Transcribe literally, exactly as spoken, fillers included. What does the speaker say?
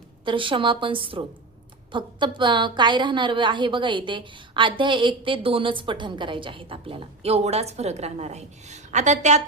तर क्षमापण स्त्रोत. फक्त काय राहणार आहे बघा इथे, अध्याय एक ते दोनच पठण करायचे आहेत आपल्याला, एवढाच फरक राहणार आहे. आता त्यात.